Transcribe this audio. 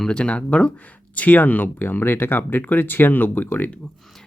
আমরা জানি 8 12 96, আমরা এটাকে আপডেট করে 96 করে দিব।